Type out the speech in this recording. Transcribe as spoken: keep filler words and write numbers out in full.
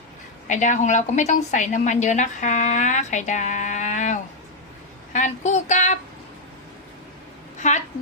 ไข่ดาวของเราก็ไม่ต้องใส่น้ำมันเยอะนะคะ ไข่ดาว ทานคู่กับ ผัด